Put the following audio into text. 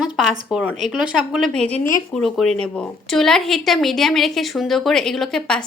পাঁচফোড়ন। এগুলো সবগুলো ভেজে নিয়ে গুঁড়ো করে নেব। চুলার হিটটা মিডিয়ামে রেখে সুন্দর করে এগুলোকে 5